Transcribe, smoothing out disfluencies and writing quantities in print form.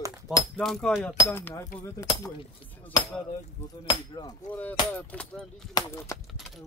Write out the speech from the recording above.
Pas plan ka, ja plan, ai po vetë këtu, ai. Se do të thotë ajo që votojnë emigrant. Ora e tha, po të bën ligjin e.